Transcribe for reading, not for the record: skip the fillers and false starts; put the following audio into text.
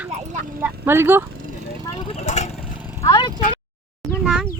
ಮಲ್ಗು. ಅವಳು. ನಾನು.